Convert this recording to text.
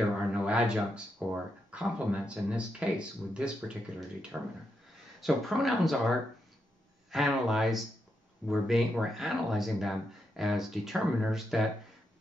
There are no adjuncts or complements in this case with this particular determiner. So pronouns are analyzed, we're analyzing them as determiners that